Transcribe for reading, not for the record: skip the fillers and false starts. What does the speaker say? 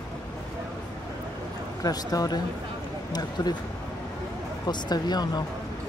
Klasztory, na których postawiono.